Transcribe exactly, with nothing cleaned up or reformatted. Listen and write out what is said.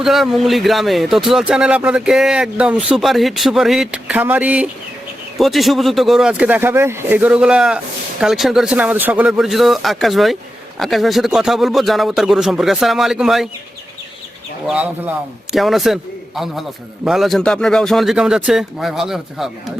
উপজেলার মুংলি গ্রামে। তথ্যজাল চ্যানেল আপনাদেরকে একদম super hit super hit খামারি পঁচিশ উপযুক্ত গরু আজকে দেখাবে। এই গরুগুলা কালেকশন করেছেন আমাদের সকলের পরিচিত আকাশ ভাই। আকাশ ভাইয়ের সাথে কথা বলবো, জানাবো তার গরু সম্পর্কে। আসসালামু আলাইকুম ভাই। ওয়ালাইকুম সালাম। কেমন আছেন? আমি ভালো আছি। ভালো আছেন। তো আপনার ব্যবসা বাণিজ্য কেমন যাচ্ছে? ভাই ভালো হচ্ছে, খারাপ না ভাই।